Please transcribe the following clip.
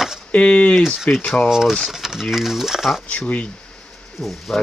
is because you actually, oh,